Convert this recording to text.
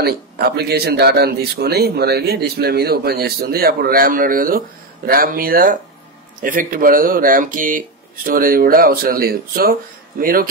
Application డేటాని తీసుకొని మనకి డిస్ప్లే మీద ఓపెన్ చేస్తుంది. అప్పుడు ర్యామ్ అడగదు, ర్యామ్ మీద ఎఫెక్ట్ పడదు, ర్యామ్ కి స్టోరేజ్ కూడా అవసరం లేదు. సో మీరు.